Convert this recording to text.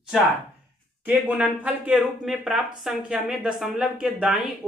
4 के गुणनफल के रूप में प्राप्त संख्या में दशमलव के दाईं